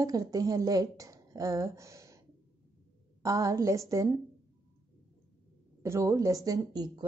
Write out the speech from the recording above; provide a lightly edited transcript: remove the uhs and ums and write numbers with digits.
करते हैं, let r less than rho less than equal.